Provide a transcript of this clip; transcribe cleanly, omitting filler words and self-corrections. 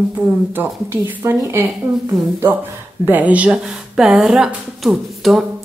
Un punto Tiffany e un punto beige per tutto.